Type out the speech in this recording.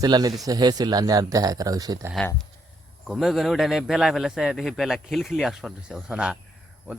চিল্লানি দিছে, হে চিল্লানি আর দেখা করা হয়েছে। হ্যাঁ, ঘুমে ঘুমে উঠে নেই, বেলা ফেলেছে দেখি বেলা খিলখিলি আসবার দিছে না।